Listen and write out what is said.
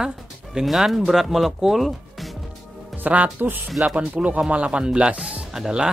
dengan berat molekul 180,18 adalah.